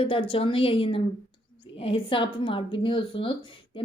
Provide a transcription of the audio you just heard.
Da canlı yayınım hesabım var biliyorsunuz.